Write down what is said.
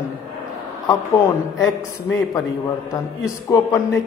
Upon x में परिवर्तन। इसको अपन ने।